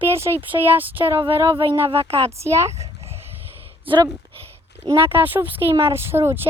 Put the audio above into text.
Pierwszej przejażdżce rowerowej na wakacjach na kaszubskiej marszrucie.